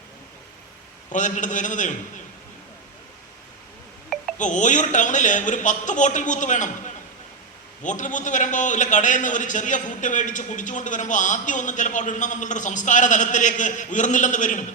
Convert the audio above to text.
Project എടുത്ത് വരുന്നതേ ഉള്ളൂ. ഇപ്പൊ ഓയൂർ ടൗണില് ഒരു 10 ബോട്ടിൽ ബൂത്ത് വേണം. ബോട്ടിൽ ബൂത്ത് വരുമ്പോൾ ഇല്ല കടയിൽ നിന്ന് ഒരു ചെറിയ ഫ്രൂട്ട് മേടിച്ച് കുടിച്ചുകൊണ്ട് വരുമ്പോൾ ആദ്യം ഒന്നും ചിലപ്പോൾ അവിടെ ഇടണമെന്നുള്ളൊരു സംസ്കാര തലത്തിലേക്ക് ഉയർന്നില്ലെന്ന് വരും.